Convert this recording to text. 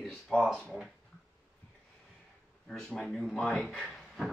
As possible. There's my new mic.